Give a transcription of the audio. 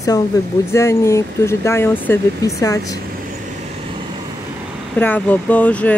Są wybudzeni, którzy dają sobie wypisać prawo Boże.